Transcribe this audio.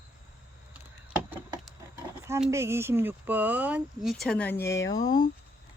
326번 2,000원이에요.